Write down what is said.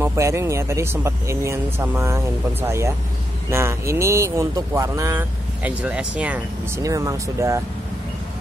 Mau pairing ya, tadi sempat inian sama handphone saya. Nah, ini untuk warna Angel S-nya. Di sini memang sudah.